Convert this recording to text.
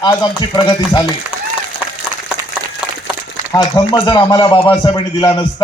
आज आमची प्रगती झाली. हा धम्म जर आम्हाला बाबासाहेबांनी दिला नसता.